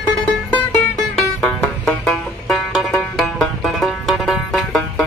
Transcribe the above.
(no speech)